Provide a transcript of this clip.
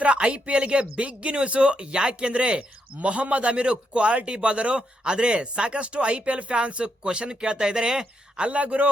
ಐಪಿಎಲ್ಗೆ big news. ಯಾಕೆಂದ್ರೆ Mohammed Amir quality ಬಾಲರು. ಆದ್ರೆ ಸಾಕಷ್ಟು IPL fans question ಕೇಳ್ತಾ ಇದ್ದಾರೆ, ಅಲ್ಲ ಗುರು.